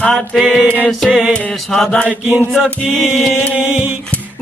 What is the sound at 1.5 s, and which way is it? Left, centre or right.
Mantra, centre.